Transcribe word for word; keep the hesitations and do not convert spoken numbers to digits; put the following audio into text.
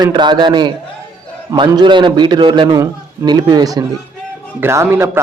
రాగానే మంజూరైన బీటీ రోడ్లను నిలిపివేసింది. గ్రామీణ.